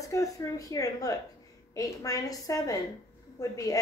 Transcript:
Let's go through here and look. 8 minus 7 would be